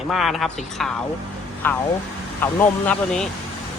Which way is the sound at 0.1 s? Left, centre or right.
Centre.